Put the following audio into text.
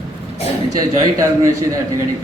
यांच्या joint organisation या ठिकाणी.